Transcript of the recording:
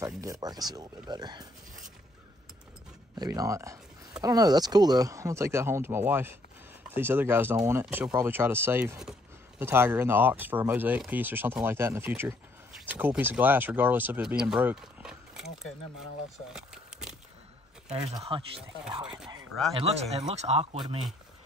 If I can get where I can see a little bit better. Maybe not. I don't know. That's cool though. I'm gonna take that home to my wife. If these other guys don't want it, she'll probably try to save the tiger and the ox for a mosaic piece or something like that in the future. It's a cool piece of glass, regardless of it being broke. Okay, never mind. I love that. There's a hutch sticking out right there. Right there. It looks aqua to me.